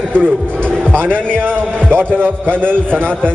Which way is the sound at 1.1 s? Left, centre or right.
Left.